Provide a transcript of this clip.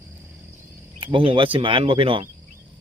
บ่ฮู้ว่าสิหมานบ่พี่น้อง